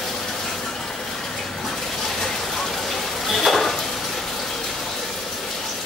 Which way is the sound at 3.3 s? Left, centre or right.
Centre.